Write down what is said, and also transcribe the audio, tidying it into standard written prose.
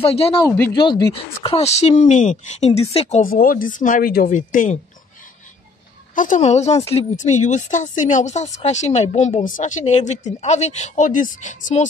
Vagina will be just be scratching me in the sake of all this marriage of a thing. After my husband sleep with me, you will start seeing me, I will start scratching my bum bum, scratching everything, having all these small.